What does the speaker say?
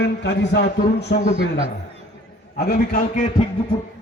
কাজী শাহ তরুণ সংঘ বেলডাঙ্গা। আগামীকালকে ঠিক দুপুর।